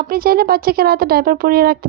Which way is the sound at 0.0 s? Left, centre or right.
Right.